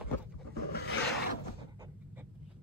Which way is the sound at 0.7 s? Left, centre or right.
Left.